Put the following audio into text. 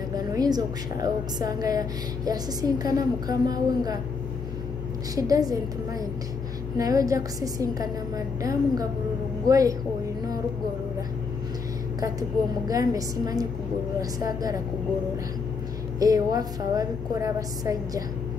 Oyinza okusanga yasisinkana mukama we nga she doesn't mind, naye ojja kusisinkana maddamu nga buli lugoye olina olugolola. Kati gwe omugambe, "Simanyi kugolola, saagala kugolola." Ewaffe ababikola basajja.